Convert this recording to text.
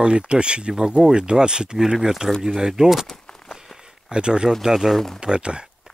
Точно не могу, 20 миллиметров не найду. Это уже надо это.